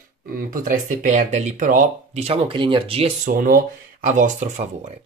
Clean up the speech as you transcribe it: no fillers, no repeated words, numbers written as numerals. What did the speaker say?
potreste perderli, però diciamo che le energie sono a vostro favore.